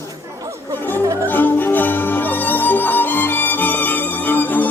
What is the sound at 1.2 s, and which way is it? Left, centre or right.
Music, left.